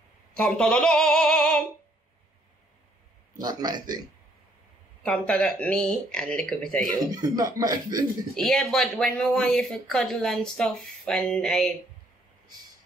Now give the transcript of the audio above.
Tom ta da dum. Not my thing. Tom ta da me and little bit of you. Not my thing. Yeah, but when we want you to cuddle and stuff, and I.